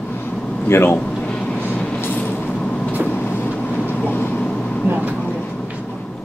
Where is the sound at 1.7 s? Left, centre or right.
Centre.